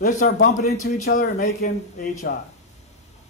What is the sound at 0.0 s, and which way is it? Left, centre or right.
Speech, left.